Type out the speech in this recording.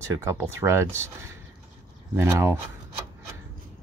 To a couple threads, and then I'll